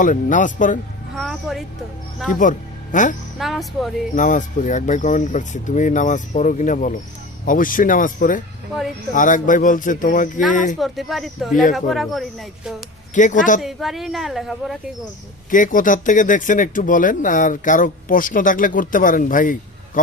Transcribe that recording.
বলেন, নামাজ পড়েন? হ্যাঁ, পড়ি তো। কি পড়? হ্যাঁ, নামাজ পড়ি। নামাজ পড়ি। এক ভাই কমেন্ট করছে, তুমি নামাজ পড়ো কিনা বলো। অবশ্যই নামাজ পড়ে। পড়ি তো। আর এক ভাই বলছে তোমাকে নামাজ পড়তে পারি তো, লেখাপড়া বিয়ে করবো। করি নাই তো। কে কোথা খাতেই পারি না, লেখাপড়া কি করবো? কে কোথার থেকে দেখছেন একটু বলেন, আর কারো প্রশ্ন থাকলে করতে পারেন ভাই।